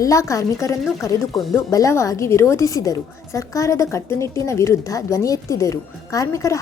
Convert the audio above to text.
ಎಲ್ಲ ಕಾರ್ಮಿಕರನ್ನೂ ಕರೆದುಕೊಂಡು ಬಲವಾಗಿ ವಿರೋಧಿಸಿದರು. ಸರ್ಕಾರದ ಕಟ್ಟುನಿಟ್ಟಿನ ವಿರುದ್ಧ ಧ್ವನಿಯೆತ್ತಿದರು. ಕಾರ್ಮಿಕರ.